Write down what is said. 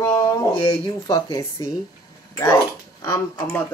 Room. Yeah, you fucking see. Right. I'm a mother.